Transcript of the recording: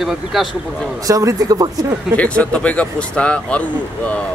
विकासको पक्षमा, समृद्धिको पक्षमा। ठिक छ, तपाईँका पुस्ता अरू।